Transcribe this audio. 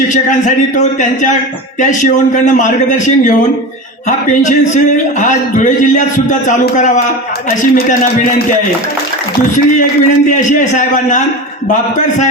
शिक्षकांसाठी तो त्यांच्या त्या शिवणकडनं मार्गदर्शन घेऊन हा पेन्शन सेल हा धुळे जिल्ह्यात सुद्धा चालू करावा, अशी मी त्यांना विनंती आहे. दुसरी एक विनंती अशी आहे साहेबांना, भापकर साहेब.